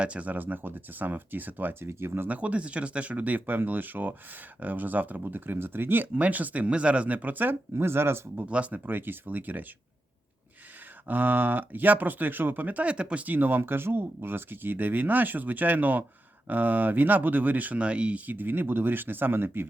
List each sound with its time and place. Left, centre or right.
0.0 s speech: right
1.8 s speech: right
2.2 s speech: right
7.8 s speech: right
8.4 s speech: right
8.7 s speech: right
11.1 s speech: right
18.3 s speech: right